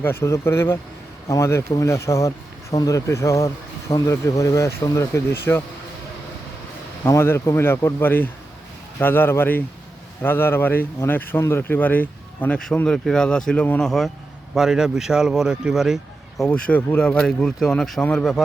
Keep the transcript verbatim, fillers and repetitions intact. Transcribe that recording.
সুযোগ করে দেবা। আমাদের কুমিল্লা শহর সুন্দর একটি শহর, সুন্দর একটি পরিবেশ, সুন্দর একটি দৃশ্য। আমাদের কুমিল্লা কোটবাড়ি রাজার বাড়ি, রাজার বাড়ি অনেক সুন্দর একটি বাড়ি, অনেক সুন্দর একটি রাজা ছিল মনে হয়। বাড়িটা বিশাল বড় একটি বাড়ি। অবশ্যই পুরা বাড়ি ঘুরতে অনেক সময়ের ব্যাপার।